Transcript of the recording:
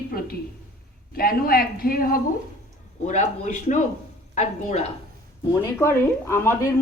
প্রতি। কেন একঘেয়ে হব? ওরা বৈষ্ণব আর গোঁড়া, মনে করে আমাদের।